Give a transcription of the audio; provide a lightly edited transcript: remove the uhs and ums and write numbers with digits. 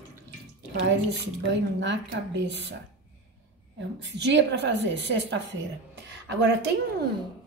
Faz esse banho na cabeça. É um dia pra fazer, sexta-feira. Agora, tem um.